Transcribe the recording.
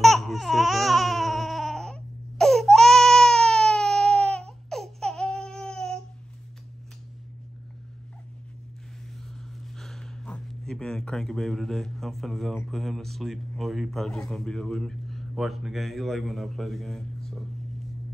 Get sit down, y'all. He been a cranky baby today. I'm finna go and put him to sleep, or he probably just gonna be up with me watching the game. He like when I play the game, so.